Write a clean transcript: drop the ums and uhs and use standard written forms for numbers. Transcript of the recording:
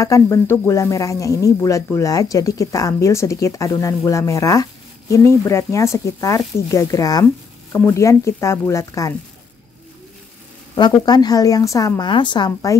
Akan bentuk gula merahnya ini bulat-bulat, jadi kita ambil sedikit adonan gula merah. Ini beratnya sekitar 3 gram, kemudian kita bulatkan. Lakukan hal yang sama sampai